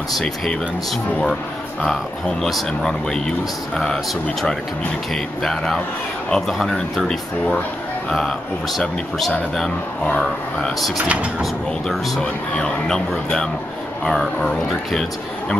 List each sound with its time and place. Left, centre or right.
1.9 s speech: centre
7.1 s speech: centre
10.0 s speech: centre
11.1 s speech: right
12.2 s speech: centre